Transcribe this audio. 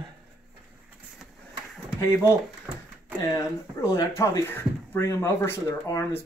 Table, and really I'd probably bring them over so their arm is